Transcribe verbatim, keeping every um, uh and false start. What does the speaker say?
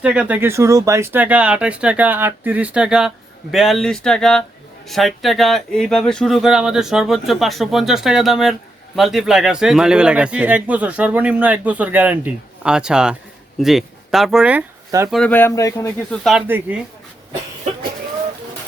টাকা থেকে শুরু, বাইশ টাকা, আঠাশ টাকা, আটত্রিশ টাকা, বিয়াল্লিশ টাকা, ষাট টাকা, এইভাবে শুরু করে আমাদের সর্বোচ্চ পাঁচশো পঞ্চাশ টাকা দামের মাল্টিপ্লাগ আছে, যেগুলো নাকি Multiplug আছে। এক বছর, সর্বনিম্ন এক বছর গ্যারান্টি। আচ্ছা জি, তারপরে? তারপরে ভাই আমরা এখানে কিছু তার দেখি।